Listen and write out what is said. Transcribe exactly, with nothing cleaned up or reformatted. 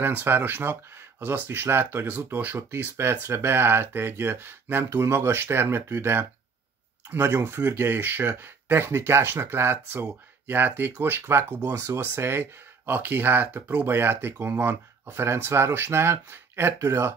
Ferencvárosnak, az azt is látta, hogy az utolsó tíz percre beállt egy nem túl magas termetű, de nagyon fürge és technikásnak látszó játékos, Kwaku Bonsu Osei, aki hát próbajátékon van a Ferencvárosnál. Ettől a